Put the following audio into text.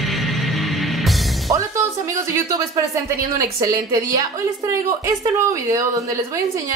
Hola a todos amigos de YouTube, espero estén teniendo un excelente día. Hoy les traigo este nuevo video donde les voy a enseñar